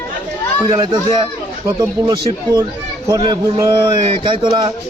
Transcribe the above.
পুইরা লাইতেছে। প্রথম পুরলো শিবপুর, পরে পুরলো কাইতলা।